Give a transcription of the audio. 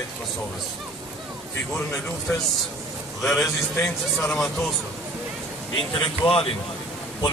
Kosovës, figurën e luftës dhe rezistencës së armatosur, intelektualin.